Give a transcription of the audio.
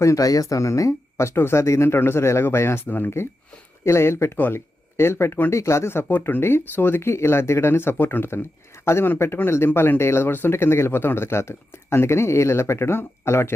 కొంచెం ట్రై చేస్తా ఉండండి. ఫస్ట్ ఒకసారి దిగిందంటే రెండోసారి ఎలాగో భయం వేస్తుంది మనకి. ఇలా ఏలు పెట్టుకోవాలి. ఏలు పెట్టుకుంటే ఈ క్లాత్కి సపోర్ట్ ఉండి సూదికి ఇలా దిగడానికి సపోర్ట్ ఉంటుంది. అది మనం పెట్టుకుని ఇలా దింపాలంటే ఇలా పడుతుంటే కిందకి వెళ్ళిపోతూ ఉంటుంది క్లాత్. అందుకని ఏలు ఇలా పెట్టడం అలవాటు.